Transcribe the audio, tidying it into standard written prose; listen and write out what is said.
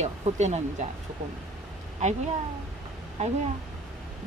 그때는 이제 조금 아이고야 아이고야.